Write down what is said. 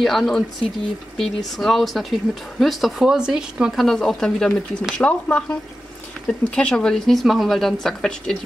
An und ziehe die Babys raus. Natürlich mit höchster Vorsicht. Man kann das auch dann wieder mit diesem Schlauch machen. Mit dem Kescher würde ich es nicht machen, weil dann zerquetscht ihr die.